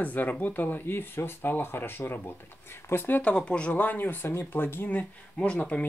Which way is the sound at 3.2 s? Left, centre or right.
Centre.